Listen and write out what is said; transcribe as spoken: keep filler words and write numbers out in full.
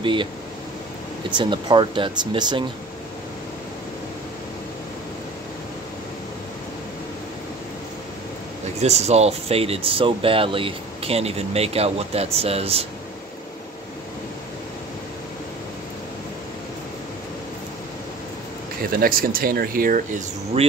Maybe it's in the part that's missing. Like, this is all faded so badly, can't even make out what that says. Okay, the next container here is really